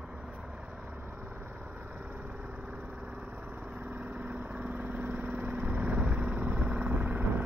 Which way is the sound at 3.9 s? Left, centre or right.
Right.